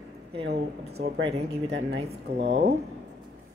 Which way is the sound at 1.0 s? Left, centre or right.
Right.